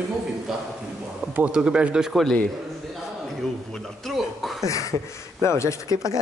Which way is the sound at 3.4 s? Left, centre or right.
Centre.